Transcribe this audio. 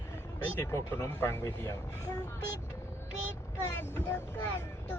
ไปสิพกขนมปังไปเที่ยว ปิดปิดเปิดดูก่อน.